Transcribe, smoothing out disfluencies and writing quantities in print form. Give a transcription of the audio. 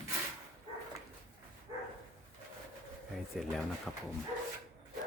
ใกล้เสร็จแล้วนะครับผม